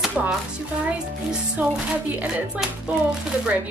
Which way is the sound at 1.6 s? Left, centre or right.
Right.